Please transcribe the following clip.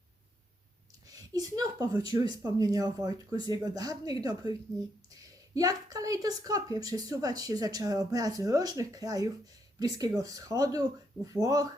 I znów powróciły wspomnienia o Wojtku z jego dawnych dobrych dni. Jak w kalejdoskopie przesuwać się zaczęły obrazy różnych krajów Bliskiego Wschodu, Włoch.